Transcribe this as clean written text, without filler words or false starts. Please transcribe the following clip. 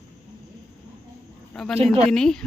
ಬಂದು ನಿಂತೀನಿ.